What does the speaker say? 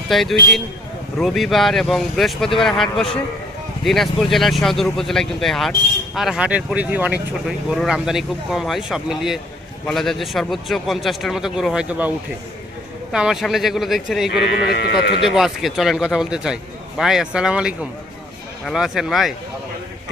সপ্তাহে 2 দিন, রবিবার এবং বৃহস্পতিবার হাট বসে। দিনাজপুর জেলার সদর উপজেলায় কিন্তু এই হাট। আর হাটের পরিধি অনেক ছোটই, গরুর আমদানি খুব কম হয়। সব মিলিয়ে বলা যায় যে সর্বোচ্চ 50টার মতো গরু হয়তো বা উঠে। তো আমার সামনে যেগুলো দেখছেন এই গরুগুলোর একটু তথ্য দেবো আজকে। চলেন কথা বলতে চাই। ভাই আসসালামু আলাইকুম, ভালো আছেন ভাই?